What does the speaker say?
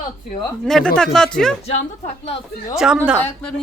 Atıyor. Nerede takla atıyor? Camda takla atıyor. Camda. Ayaklarını.